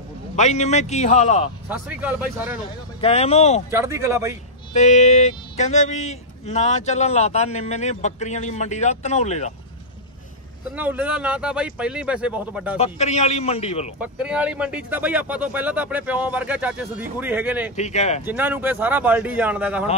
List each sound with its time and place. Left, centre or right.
0.4 s speech: left
1.7 s speech: centre
3.0 s speech: left
3.7 s speech: centre
4.7 s speech: left
10.7 s speech: centre
12.7 s speech: left
13.9 s speech: centre
17.7 s speech: left
18.2 s speech: centre